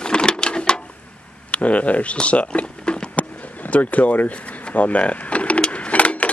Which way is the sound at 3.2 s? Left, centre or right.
Left.